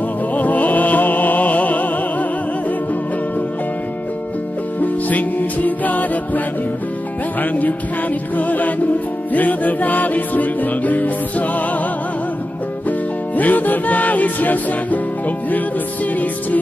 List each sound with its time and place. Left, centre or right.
0.3 s music: left
4.7 s music: left
7.5 s music: left
13.4 s music: left